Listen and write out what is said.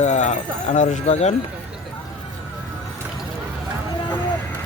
আনারস বাগান।